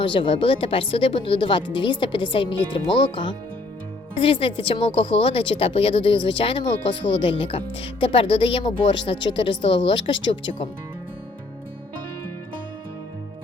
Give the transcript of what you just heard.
Вже вибили, тепер сюди буду додавати 250 мл молока. Без різниці, чи молоко холодне, чи тепле, я додаю звичайне молоко з холодильника. Тепер додаємо борошна 4 столові ложки з чубчиком.